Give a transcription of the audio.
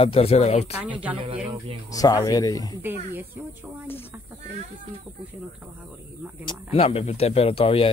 La tercera edad. Años ya no quieren saber. De 18 años hasta 35 pusieron trabajadores. De más. No, pero todavía.